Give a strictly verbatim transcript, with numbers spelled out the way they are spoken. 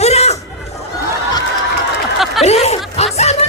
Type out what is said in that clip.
해라! 그래, 박수 한번.